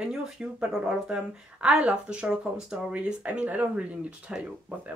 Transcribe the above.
I knew a few, but not all of them. I love the Sherlock Holmes stories. I mean, I don't really need to tell you what they're